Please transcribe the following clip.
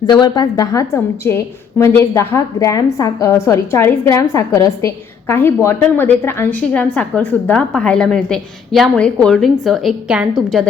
जवळपास 10 चमचे म्हणजेच 10 ग्रॅम 40 ग्रॅम साखर असते. काही बॉटलमध्ये तर 80 ग्रॅम साखरसुद्धा पाहायला मिळते. यामुळे कोल्ड्रिंकचं एक कॅन तुमच्या